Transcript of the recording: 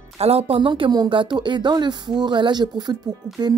Alors pendant que mon gâteau est dans le four, là je profite pour couper.